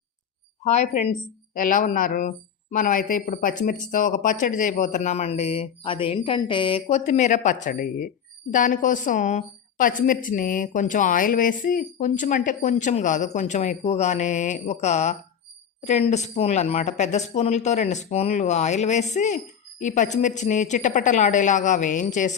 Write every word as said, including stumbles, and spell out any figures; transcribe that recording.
Hi friends, ఎలా ఉన్నారు? మనమైతే ఇప్పుడు పచ్చిమిర్చితో ఒక పచ్చడి చేయబోతున్నామండి. అదేంటంటే కొత్తిమీర పచ్చడి. దానికోసం పచ్చిమిర్చిని కొంచెం ఆయిల్ వేసి, కొంచెం అంటే కొంచెం కాదు, కొంచెం ఎక్కువగానే ఒక రెండు స్పూన్లు అనమాట. పెద్ద స్పూనులతో రెండు స్పూన్లు ఆయిల్ వేసి ఈ పచ్చిమిర్చిని చిట్టపట్టలాడేలాగా వేయించేసి.